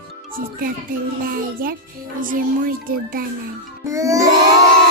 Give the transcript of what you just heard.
Je t'appelle Layan et je mange de bananes.